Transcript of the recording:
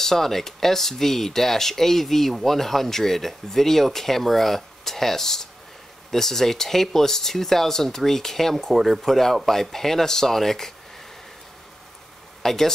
Panasonic SV-AV100 video camera test. This is a tapeless 2003 camcorder put out by Panasonic. I guess